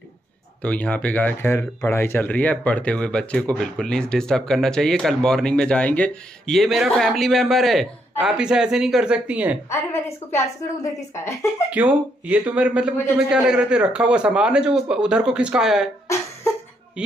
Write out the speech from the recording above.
तो यहाँ पे गाय खैर पढ़ाई चल रही है, पढ़ते हुए बच्चे को बिल्कुल नहीं डिस्टर्ब करना चाहिए। कल मॉर्निंग में जाएंगे। ये मेरा फैमिली मेंबर है, आप इसे ऐसे नहीं कर सकती हैं। अरे मैंने इसको प्यार से थोड़ा उधर खिसकाया है। क्यों? ये तुम्हें मतलब तुम्हें क्या लग रहा था, रखा हुआ सामान है जो उधर को खिसकाया है?